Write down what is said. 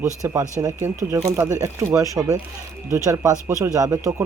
বুঝতে পারছি না, কিন্তু যখন তাদের একটু বয়স হবে, 2, 4, 5 বছর যাবে, তখন।